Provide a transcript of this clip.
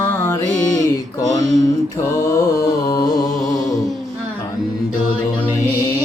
এই কণ্ঠ আন্দোলনে।